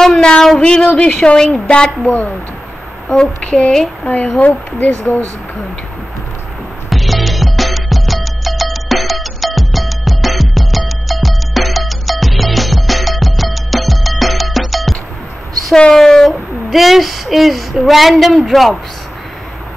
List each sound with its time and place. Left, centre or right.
0.0 s a sound: centre
0.6 s a woman's voice: centre
2.0 s speech: left
3.1 s a woman's voice: centre
4.0 s speech: left
6.9 s music: centre
15.7 s a woman's voice: centre